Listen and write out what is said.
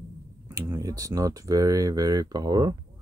It's not very, very power.